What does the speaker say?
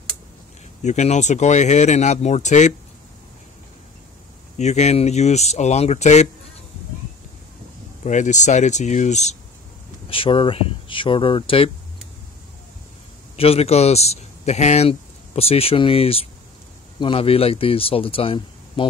You can also go ahead and add more tape. You can use a longer tape, but I decided to use a shorter tape just because the hand position is gonna be like this all the time.